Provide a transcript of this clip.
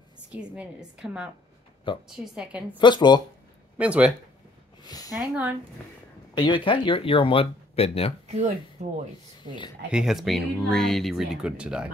Excuse me, it has come up. Oh. 2 seconds. First floor, menswear. Hang on. Are you okay? You're on my bed now. Good boy, sweet. He has been really, really good today.